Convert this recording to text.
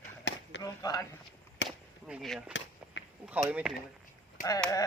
ลงก่อน ลูกเมียภูเขายังไม่ถึงเลย เอ้ย